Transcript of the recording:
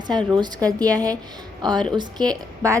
सा रोस्ट कर दिया है और उसके बाद।